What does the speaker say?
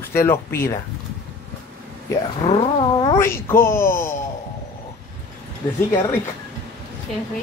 Usted los pida. ¡Qué rico! Decí que es rico. Qué rico.